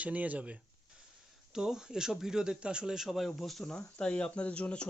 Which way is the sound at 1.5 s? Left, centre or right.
Centre.